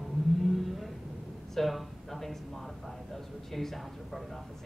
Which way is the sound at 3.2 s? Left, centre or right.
Centre.